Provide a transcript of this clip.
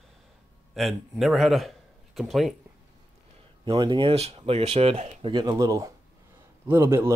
And never had a complaint. The only thing is, like I said, they're getting a little bit low.